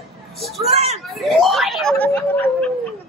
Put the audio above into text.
Strength!